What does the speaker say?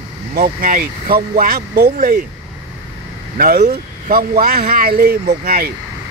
Một ngày không quá 4 ly, nữ không quá 2 ly một ngày.